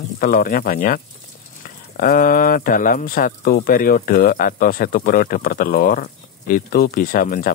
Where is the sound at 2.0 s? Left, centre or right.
Left.